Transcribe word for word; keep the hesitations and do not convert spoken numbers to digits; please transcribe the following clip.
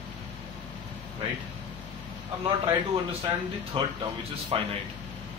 Right? I'm now try to understand the third term, which is finite.